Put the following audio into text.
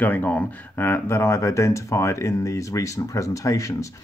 Going on that I've identified in these recent presentations.